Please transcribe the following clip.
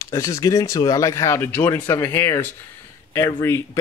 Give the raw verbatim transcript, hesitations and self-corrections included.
Let's just get into it. I like how the Jordan seven hairs every.